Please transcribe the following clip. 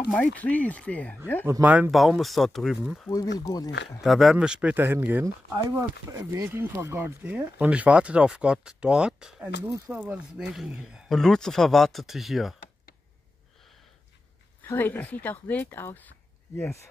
My tree is there, yeah? Und mein Baum ist dort drüben. We will go later. Da werden wir später hingehen. I was waiting for God there. Und ich wartete auf Gott dort. And Lucifer was waiting here. Und Luzifer wartete hier. Ui, das sieht auch wild aus. Yes.